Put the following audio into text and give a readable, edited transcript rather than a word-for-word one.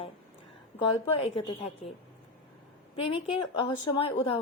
গল্প এগোতে থাকে। প্রেমিকের রহস্যময় উধাও।